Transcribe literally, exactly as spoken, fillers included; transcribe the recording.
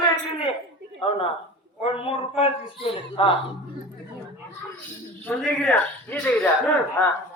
అయిపోయింది. అవునా? వాడు మూడు రూపాయలు తీసుకొని ఆ. మన దగ్గర. నీ దగ్గర? ఆ.